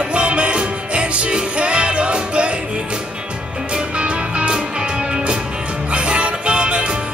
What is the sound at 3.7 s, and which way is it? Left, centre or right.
Music, right.